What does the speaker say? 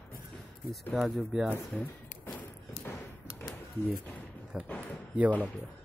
इसका जो व्यास है ये इधर, ये वाला व्यास।